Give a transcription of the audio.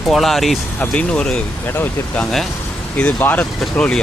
Polaris அப்படின்னு ஒரு இடம் வச்சுருக்காங்க. இது பாரத் பெட்ரோலியம்.